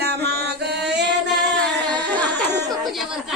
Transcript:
माग येणार.